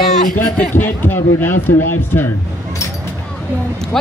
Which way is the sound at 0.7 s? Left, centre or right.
Left.